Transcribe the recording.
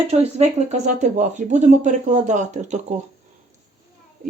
Чогось звикли казати вафлі. Будемо перекладати отако.